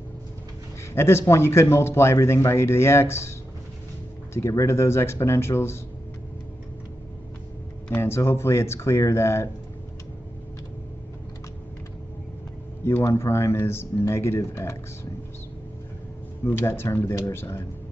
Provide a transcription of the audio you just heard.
At this point, you could multiply everything by e to the x to get rid of those exponentials. And so hopefully it's clear that u1 prime is negative x. Just move that term to the other side.